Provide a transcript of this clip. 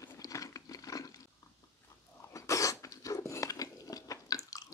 (no speech)